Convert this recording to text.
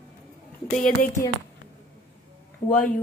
तो ये देखिए हुआ।